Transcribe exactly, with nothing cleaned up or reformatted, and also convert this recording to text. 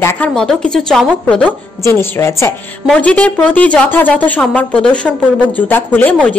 দেখার মতো কিছু চমকপ্রদ জিনিস রয়েছে। মসজিদের প্রতি যথাযথ সম্মান প্রদর্শন পূর্বক জুতা খুলে মসজিদ।